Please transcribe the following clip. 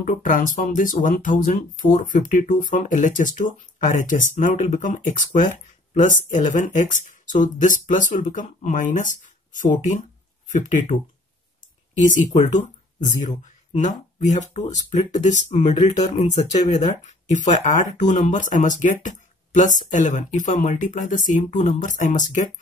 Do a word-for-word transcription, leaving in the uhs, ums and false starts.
To transform this one thousand four hundred fifty-two from L H S to R H S. Now it will become x square plus eleven x. So this plus will become minus fourteen fifty-two is equal to zero. Now we have to split this middle term in such a way that if I add two numbers, I must get plus eleven. If I multiply the same two numbers, I must get